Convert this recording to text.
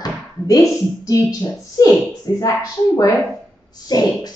This digit 6 is actually worth 6.